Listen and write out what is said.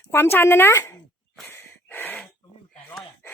ความชันนะนะ ตรงนี้มัน800อ่ะ